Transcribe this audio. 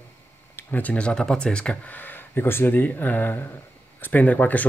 Una cinesata pazzesca. Vi consiglio di spendere qualche